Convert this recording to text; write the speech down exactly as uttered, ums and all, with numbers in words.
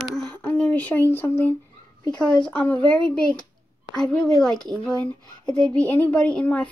I'm gonna be showing you something because I'm a very big, I really like England. If there'd be anybody in my